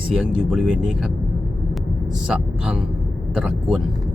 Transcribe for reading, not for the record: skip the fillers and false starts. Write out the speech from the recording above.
เสียงอยู่บริเวณนี้ครับ สะพังตระกวน